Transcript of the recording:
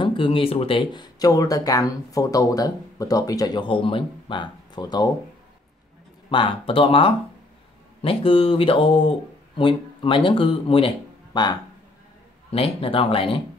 គឺងាយស្រួលទេចូលទៅកាន់ photo ទៅបន្ទាប់ពីចុចយក home វិញបាទ photo បាទបន្ទាប់មកនេះគឺវីដេអូមួយមិញហ្នឹងគឺមួយនេះបាទនេះនៅត្រង់កន្លែងនេះ។